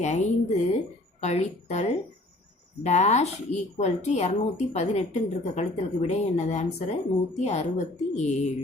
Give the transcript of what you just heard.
5 கழித்தல் dash equal to 218ன்னு இருக்க கழித்தலுக்கு விடை என்னது? ஆன்சரு 167.